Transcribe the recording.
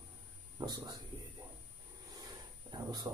Non so se si vede, non lo so.